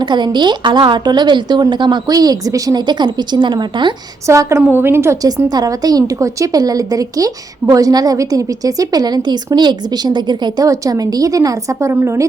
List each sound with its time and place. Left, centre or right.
0.0 s a woman's voice: right
2.0 s a woman's voice: right
4.3 s a woman's voice: right
5.5 s a woman's voice: right
10.7 s a woman's voice: right